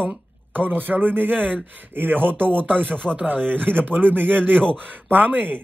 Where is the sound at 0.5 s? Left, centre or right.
Right.